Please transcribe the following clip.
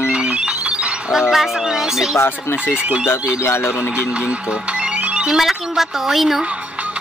Pagpasok na sa may pasok na sa school, dati nilalaro ni Gingging to. May malaking bato, eh, no?